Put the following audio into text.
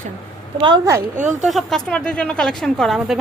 তো বাবুল ভাই, এগুলো তো সব কাস্টমারদের জন্য কালেকশন করা আমাদের।